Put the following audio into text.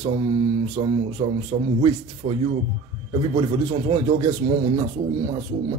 Some waste for you. Everybody for this one, one just get small money now. So woman, so woman.